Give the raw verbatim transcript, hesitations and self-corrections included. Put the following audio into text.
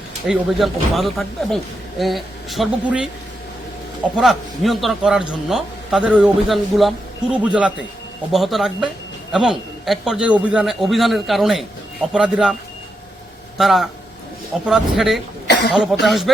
এই অভিযান অব্যাহত থাকবে এবং সর্বোপরি অপরাধ নিয়ন্ত্রণ করার জন্য তাদের ওই অভিযানগুলো পুরো উপজেলাতে অব্যাহত রাখবে এবং এক পর্যায়ে অভিযানে অভিযানের কারণে অপরাধীরা তারা অপরাধ ছেড়ে ভালো পথে আসবে।